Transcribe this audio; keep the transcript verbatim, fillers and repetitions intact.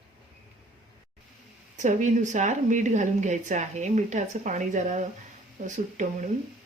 चवीनुसार मीठ घालून घ्यायचं आहे. मिठाचं पाणी जरा सुटतं म्हणून.